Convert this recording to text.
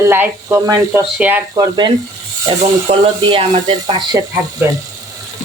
Like, comment ও share করবেন এবং follow দিয়ে আমাদের পাশে থাকবেন।